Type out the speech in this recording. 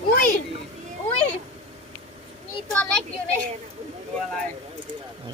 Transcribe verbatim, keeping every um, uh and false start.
อุ้ย อุ้ย มีตัวเล็กอยู่ใน ตัวอะไร